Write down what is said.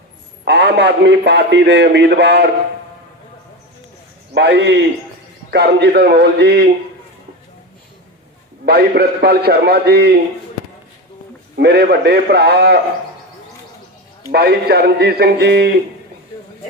عام آدمی پارٹی دے امیدوار بائی کرم جیت انمول جی، بائی پرتپال شرما جی، میرے وڈے بھرا بائی چرنجیت سنگھ جی۔